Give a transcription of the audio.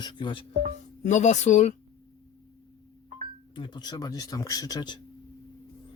Wyszukiwać. Nowa sól. Nie potrzeba gdzieś tam krzyczeć.